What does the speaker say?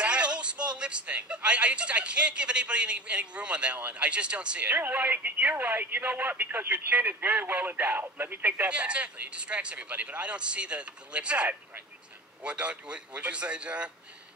See the whole small lips thing. I can't give anybody any room on that one. I just don't see it. You're right. You're right. You know what? Because your chin is very well endowed. Let me take that back. Yeah, exactly. It distracts everybody, but I don't see the lips. Exactly. Right. What would you say, John?